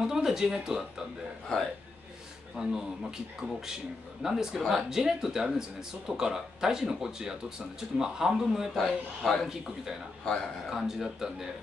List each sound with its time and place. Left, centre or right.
0.0 s speech: centre
2.5 s speech: centre
4.2 s speech: centre
8.7 s a man's voice: centre
10.7 s speech: centre